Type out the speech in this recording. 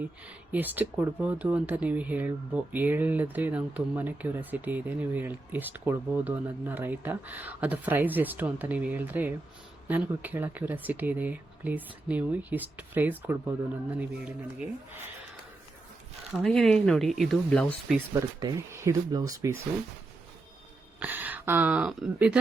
ಎಷ್ಟು ಕೊಡ್ಬೋದು ಅಂತ ನೀವು ಹೇಳಿದ್ರೆ ನಂಗೆ ತುಂಬಾ ಕ್ಯೂರಿಯಾಸಿಟಿ ಇದೆ. ನೀವು ಎಷ್ಟು ಕೊಡ್ಬೋದು ಅನ್ನೋದನ್ನ, ರೈಟಾ, ಅದು ಪ್ರೈಸ್ ಎಷ್ಟು ಅಂತ ನೀವು ಹೇಳಿದ್ರೆ ನನಗೂ ಕೇಳೋ ಕ್ಯೂರಿಯಾಸಿಟಿ ಇದೆ. ಪ್ಲೀಸ್ ನೀವು ಎಷ್ಟು ಪ್ರೈಸ್ ಕೊಡ್ಬೋದು ಅನ್ನೋದನ್ನ ನೀವು ಹೇಳಿ ನನಗೆ. ಹಾಗೆಯೇ ನೋಡಿ, ಇದು ಬ್ಲೌಸ್ ಪೀಸ್ ಬರುತ್ತೆ. ಇದು ಬ್ಲೌಸ್ ಪೀಸು. ಇದರ.